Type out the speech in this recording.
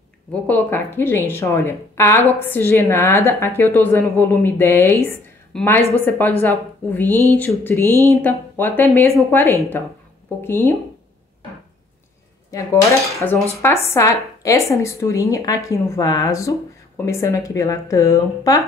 Vou colocar aqui, gente, olha, água oxigenada. Aqui eu tô usando o volume 10, mas você pode usar o 20, o 30 ou até mesmo o 40, ó. Um pouquinho. E agora, nós vamos passar essa misturinha aqui no vaso, começando aqui pela tampa.